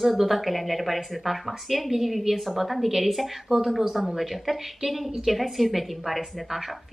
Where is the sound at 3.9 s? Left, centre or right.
Centre.